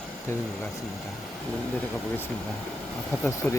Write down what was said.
되는 것 같습니다. 내려가 보겠습니다. 바닷소리.